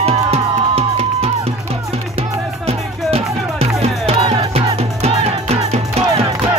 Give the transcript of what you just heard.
Ko će biti predstavnik Hrvatske?